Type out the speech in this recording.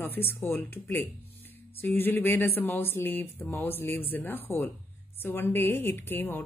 Of his hole to play. So usually where does the mouse live? The mouse lives in a hole. So one day it came out.